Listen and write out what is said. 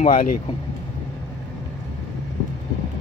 عليكم.